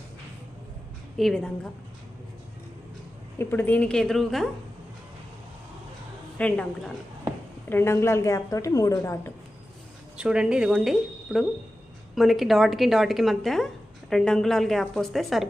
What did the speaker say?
ఈ విధంగా. ఇప్పుడు దీనికి ఎదురుగా 2 అంగుళాలు, 2 అంగుళాల గ్యాప్ తోటి మూడో డాట్. చూడండి, ఇదిగోండి. ఇప్పుడు మనకి డాట్కి డాట్కి మధ్య 2 అంగుళాల గ్యాప్ వస్తే.